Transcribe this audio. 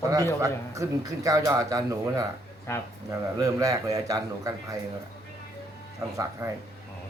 คนเดียวเลยฮะ ขึ้นเก้ายอดอาจารย์หนูน่ะ ครับ นั่นแหละเริ่มแรกเลยอาจารย์หนูกันภัยนั่นแหละท่านสักให้ อ๋อ